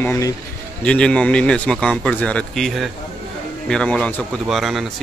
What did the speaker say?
मोमिनीन, जिन जिन मोमिनीन ने इस मकाम पर ज़ियारत की है, मेरा मौला उन सबको दोबारा आना नसीब।